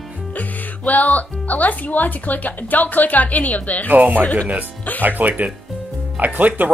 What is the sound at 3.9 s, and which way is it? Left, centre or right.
Speech, right.